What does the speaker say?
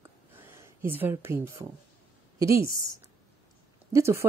It's very painful. It is. Due to.